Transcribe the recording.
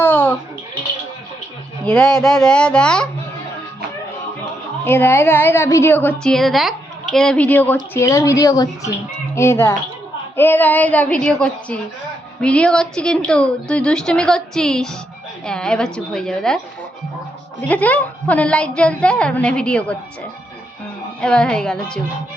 এদা এদা এদা এদা এদা এদা এদা ভিডিও করছি, এদা দেখ, এদা ভিডিও করছি, এদা ভিডিও করছি, এদা এদা এদা ভিডিও করছি, ভিডিও করছি, কিন্তু তুই দুষ্টুমি করছিস। হ্যাঁ, এবার চুপ হয়ে যাবে। দেখ, দেখেছে ফোনের লাইট জ্বলছে, তার মানে ভিডিও করছে। এবার হয়ে গেল চুপ।